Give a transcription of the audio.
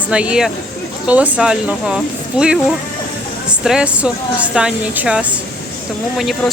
Зазнає колосального впливу, стресу останній час. Тому мені просто.